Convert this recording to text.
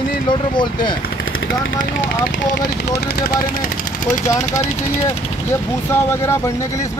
Mini loader बोलते हैं। किसान भाइयों, आपको अगर इस लोडर के बारे में कोई जानकारी चाहिए, ये भूसा वगैरह भरने के लिए इसमें।